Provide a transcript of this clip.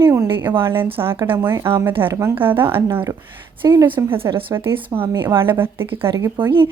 ఉండి వాళ్ళని సాకడమే ఆమె ధర్మం కాదా అన్నారు. శ్రీ నృసింహ సరస్వతి స్వామి వాళ్ళ భక్తికి కరిగిపోయి.